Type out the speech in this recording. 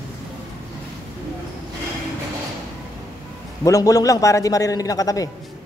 Bulong-bulong lang para di maririnig ng katabi.